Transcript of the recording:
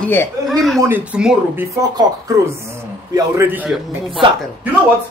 Here. Early morning tomorrow before cock crows, we are already here. Sir, you know what?